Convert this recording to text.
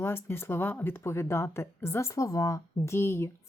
Власні слова відповідати за слова, дії,